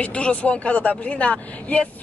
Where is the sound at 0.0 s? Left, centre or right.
Left.